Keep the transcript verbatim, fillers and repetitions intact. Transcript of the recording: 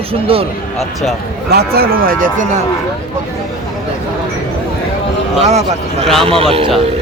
সুন্দর। আচ্ছা। বাচ্চা ভাই, দেখছেন না? ব্রাহ্মা বাচ্চা। ব্রাহ্মা বাচ্চা।